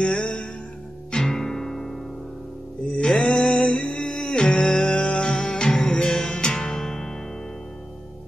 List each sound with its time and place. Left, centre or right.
0.0 s music: left
3.0 s music: centre